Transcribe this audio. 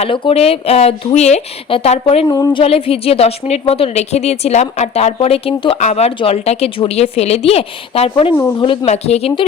ভালো করে ধুয়ে তারপরে নুন জলে ভিজিয়ে 10 মিনিট মতো রেখে দিয়েছিলাম। আর তারপরে কিন্তু আবার জলটাকে ঝরিয়ে ফেলে দিয়ে তারপরে নুন হলুদ মাখিয়ে কিন্তু।